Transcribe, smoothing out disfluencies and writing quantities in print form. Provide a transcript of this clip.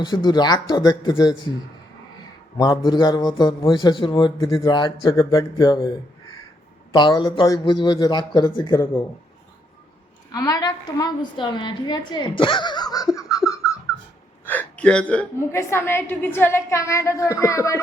শুধু রাগটা দেখতে চেয়েছি। মা দুর্গার মতন মহিষাসুর মর্দিনীর রাগ চোখে দেখতে হবে, তাহলে তো আমি বুঝবো যে রাগ করেছে কিরকম। আমার রাগ তোমার বুঝতে হবে না, ঠিক আছে? কি আছে? মুখের সামনে একটু কিছু হলে ক্যামেরাটা ধরে নিয়ে আবার।